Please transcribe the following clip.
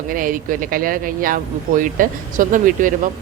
അങ്ങനെ ആയിരിക്കുമല്ലേ. കല്യാണം കഴിഞ്ഞ് പോയിട്ട് സ്വന്തം വീട്ടിൽ വരുമ്പം.